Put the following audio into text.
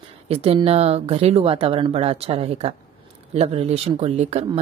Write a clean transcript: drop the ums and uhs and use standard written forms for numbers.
इस दिन घरेलू वातावरण बड़ा अच्छा रहेगा। लव रिलेशन को लेकर।